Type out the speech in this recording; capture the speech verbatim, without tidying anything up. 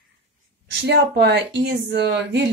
Шляпа из велюра.